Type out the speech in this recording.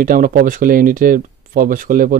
আমরা প্রবেশ করলে ইউনিটে প্রবেশ করলে পরে।